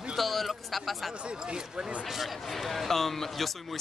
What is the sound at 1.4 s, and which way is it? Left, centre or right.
Speech, right.